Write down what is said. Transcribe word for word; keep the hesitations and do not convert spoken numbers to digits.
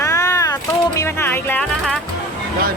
อ่าตู้มีปัญหาอีกแล้วนะคะ ได้